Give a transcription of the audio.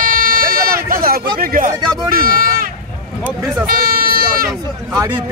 Yaani kama amepiga kupiga. Elekea golini. Mimi sasa hivi alipi.